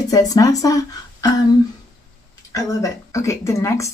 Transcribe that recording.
It says NASA. I love it. Okay, the next